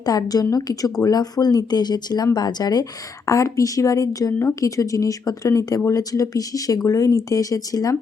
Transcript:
তার জন্য কিছু গোলাপ ফুল নিতে এসেছিলাম বাজারে। আর পিসি বাড়ির জন্য কিছু জিনিসপত্র নিতে বলেছিল পিসি, সেগুলোই নিতে এসেছিলাম।